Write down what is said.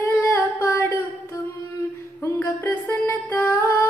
பலப்படுத்தும் உங்க பிரசன்னத்தா.